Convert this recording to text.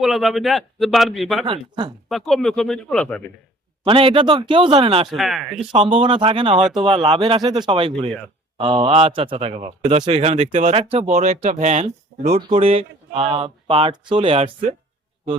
বলা যাবে না যে বাড়বি বাড়বি বা কমবে কমবে, এটা বলা যাবে না। মানে এটা তো কেউ জানে না আসলে, হ্যাঁ। কিন্তু সম্ভাবনা থাকে না হয়তো বা লাভের আশায় তো সবাই ঘুরে। ও আচ্ছা আচ্ছা, থাকে বাবা। দর্শক, এখানে দেখতে পাচ্ছেন একটা বড় একটা ভ্যান লোড করে পাট চলে আসছে। তো।